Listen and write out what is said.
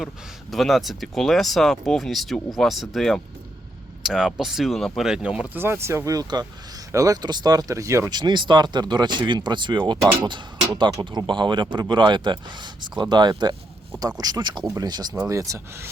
12 колеса, повністю у вас іде посилена передня амортизація, вилка, електростартер, є ручний стартер. До речі, він працює отак от, грубо говоря, прибираєте, складаєте отак от штучку, о, блін, зараз налиється.